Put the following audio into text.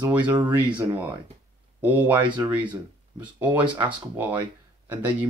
There's always a reason why. Always a reason. You must always ask why, and then you